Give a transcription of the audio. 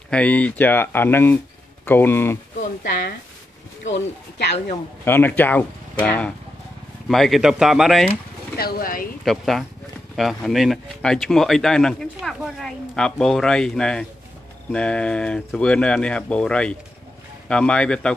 ហើយចាអានឹងកូន កូនតាកូនចៅខ្ញុំ អានឹងចៅបាទម៉ែគេទៅផ្សារបាត់ហើយ ទៅហើយ ទៅផ្សារអានេះហើយឈ្មោះអីដែរហ្នឹង? ខ្ញុំឈ្មោះបូរី។ អាបូរីណែណែស្វឿនអានេះបូរីអាម៉ែវាទៅ។